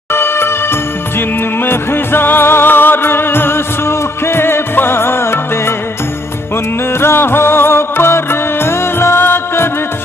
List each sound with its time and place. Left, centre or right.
0.1 s music: left
7.0 s music: left